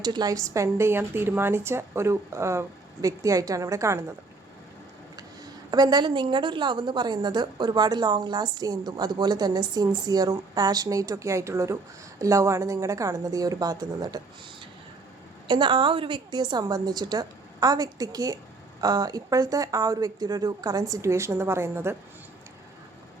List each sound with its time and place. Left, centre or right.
0.0 s speech: right
5.7 s a woman's voice: right
15.4 s a woman's voice: right
21.0 s speech: right